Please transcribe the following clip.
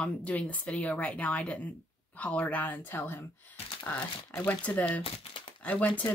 I'm doing this video right now. I didn't holler down and tell him. I went to